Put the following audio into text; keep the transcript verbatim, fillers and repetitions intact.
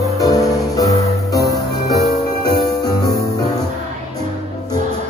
(no speech)